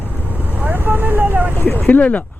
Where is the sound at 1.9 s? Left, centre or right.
Left.